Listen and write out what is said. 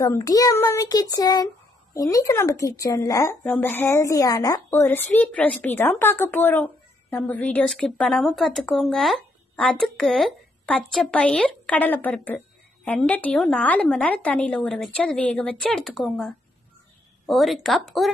Welcome to Mummy kitchen. இன்னைக்கு நம்ம கிச்சனில் ரொம்ப ஹெல்தியான ஒரு ஸ்வீட் ரெசிபி தான் பார்க்க போகிறோம். நம்ம வீடியோ ஸ்கிப் பண்ணாமல் பார்த்துக்கோங்க. அதுக்கு பச்சை பயிர், கடலைப்பருப்பு ரெண்டத்தையும் 4 மணி நேரம் தண்ணியில் ஊற வச்சு அதை வேக வச்சு எடுத்துக்கோங்க. ஒரு கப்.